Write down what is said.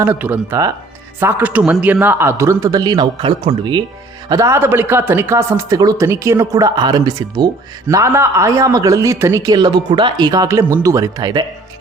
ದುರಂತ, ಸಾಕಷ್ಟು ಮಂದಿಯನ್ನ ಆ ದುರಂತದಲ್ಲಿ ನಾವು ಕಳ್ಕೊಂಡ್ವಿ. ಅದಾದ ಬಳಿಕ ತನಿಖಾ ಸಂಸ್ಥೆಗಳು ತನಿಖೆಯನ್ನು ಕೂಡ ಆರಂಭಿಸಿದ್ವು. ನಾನಾ ಆಯಾಮಗಳಲ್ಲಿ ತನಿಖೆ ಎಲ್ಲವೂ ಕೂಡ ಈಗಾಗಲೇ ಮುಂದುವರಿತಾ ಇದೆ.